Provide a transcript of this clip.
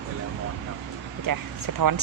จ้ะสะท้อน